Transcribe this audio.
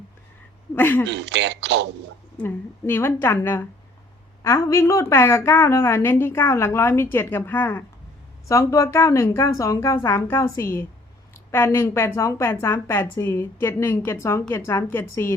8 9 นี่วันจันทร์นะ อ่ะวิ่งรูด8กับ9นะคะเน้นที่9หลักร้อยมี7กับ5สองตัว91 92 93 94 81 82 83 84 71 72 73 74